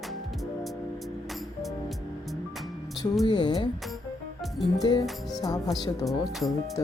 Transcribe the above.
추후에 임대 사업하셔도 좋을 듯.